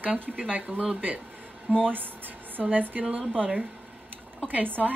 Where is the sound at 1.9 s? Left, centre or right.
Right.